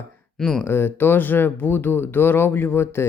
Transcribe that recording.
Ну, теж буду дороблювати.